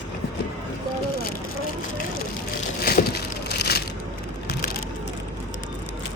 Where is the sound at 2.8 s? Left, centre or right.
Left.